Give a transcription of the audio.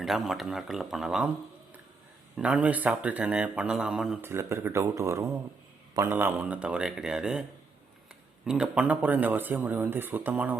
வேண்டாம், மற்ற நாட்களில் பண்ணலாம். நான்வெஜ் சாப்பிட்டுட்டேனே பண்ணலாமான்னு சில பேருக்கு டவுட் வரும். பண்ணலாம், ஒன்றும் தவறே கிடையாது. நீங்கள் பண்ண போகிற இந்த வசிய முறை வந்து சுத்தமான.